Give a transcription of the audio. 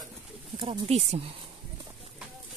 Grandísimo.